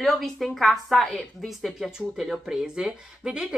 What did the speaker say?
Le ho viste in cassa e viste e piaciute le ho prese. Vedete.